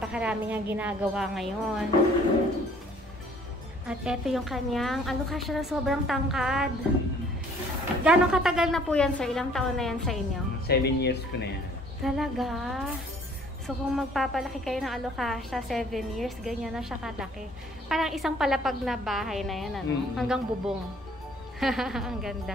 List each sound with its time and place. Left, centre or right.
0.1 s a woman's voice: centre
3.8 s a woman's voice: centre
8.0 s a woman's voice: centre
10.7 s speech: left
12.0 s a woman's voice: centre